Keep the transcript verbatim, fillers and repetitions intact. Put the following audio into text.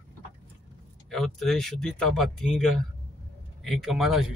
É o trecho de Tabatinga em Camaragibe.